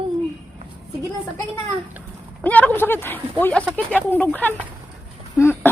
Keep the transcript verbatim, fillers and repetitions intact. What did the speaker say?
Sige na, sakay na. Unya ra ko sakit. Uy, ah, sakit akong dughan.